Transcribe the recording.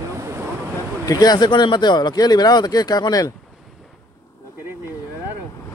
¿Qué quieres hacer con él, Mateo? ¿Lo quieres liberar o te quieres quedar con él? ¿Lo querés liberar?